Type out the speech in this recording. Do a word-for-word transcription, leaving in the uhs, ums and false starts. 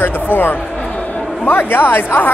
At the Forum. My guys, I.